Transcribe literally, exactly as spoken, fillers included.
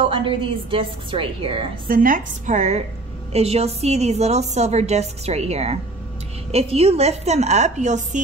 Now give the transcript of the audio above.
Under these discs right here. The next part is you'll see these little silver discs right here. If you lift them up, you'll see